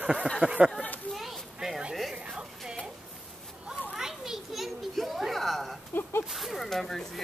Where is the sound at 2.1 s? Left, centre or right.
Right.